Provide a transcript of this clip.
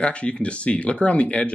Actually, you can just see, look around the edge.